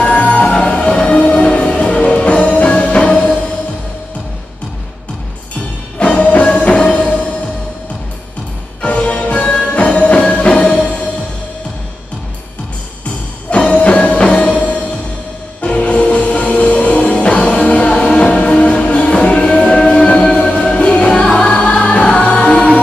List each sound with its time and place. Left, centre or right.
0.0 s music: left
5.9 s music: left
8.8 s music: left
13.5 s music: left